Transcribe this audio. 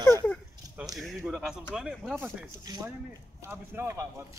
Terus ini juga udah custom semua nih, berapa sih? Semuanya nih habis berapa, Pak? Buat